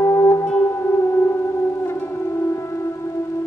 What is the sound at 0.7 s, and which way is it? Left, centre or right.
Music, left.